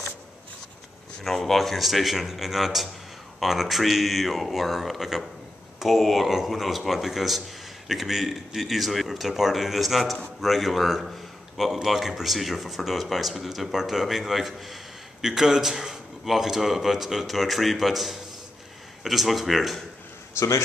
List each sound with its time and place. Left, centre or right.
1.2 s a man's voice: centre
20.3 s speech: left